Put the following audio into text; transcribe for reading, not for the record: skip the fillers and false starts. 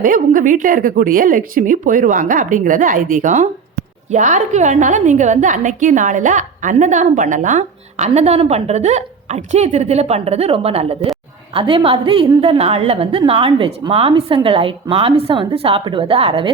உங்கள் வீட்டில் இருக்கக்கூடிய லட்சுமி போயிடுவாங்க அப்படிங்கிறது ஐதீகம். யாருக்கு வேணாலும் நீங்கள் வந்து அன்னைக்கு நாளில் அன்னதானம் பண்ணலாம். அன்னதானம் பண்ணுறது அட்சய திருதியில பண்ணுறது ரொம்ப நல்லது. அதே மாதிரி இந்த நாளில் வந்து நான்வெஜ் மாமிசம் வந்து சாப்பிடுவது அறவே.